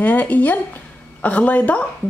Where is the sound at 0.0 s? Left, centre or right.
Left.